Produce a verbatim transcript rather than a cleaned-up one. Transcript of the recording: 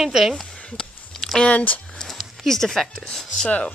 Same thing. And he's defective, so.